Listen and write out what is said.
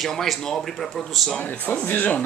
Mais nobre para a produção. Ele foi um visionário.